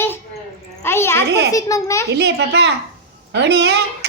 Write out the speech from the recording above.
ಅಯ್ಯ, ಯಾರು ಕೊಡ್ಸಿದ್ ಮಗ್ನೆ? ಇಲ್ಲಿ ಪಾಪ ಅವಣಿ.